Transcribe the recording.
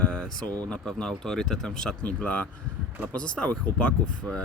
Są na pewno autorytetem w szatni dla pozostałych chłopaków.